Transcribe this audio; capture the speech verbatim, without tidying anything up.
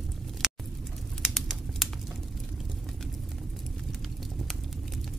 (no speech)